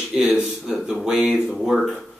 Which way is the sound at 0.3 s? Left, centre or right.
Centre.